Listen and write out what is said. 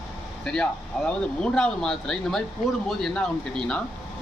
சரியா? அதாவது மூன்றாவது மாதத்தில் இந்த மாதிரி போடும்போது என்ன ஆகும்னு கேட்டிங்கன்னா,